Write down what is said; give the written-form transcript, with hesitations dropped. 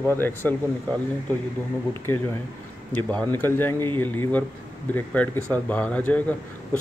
बाद एक्सल को निकाल लें तो ये दोनों गुटके जो हैं ये बाहर निकल जाएंगे। ये liver brake pad के साथ बाहर आ जाएगा।